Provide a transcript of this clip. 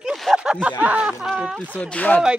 Yeah, you know. Episode 1. Oh my.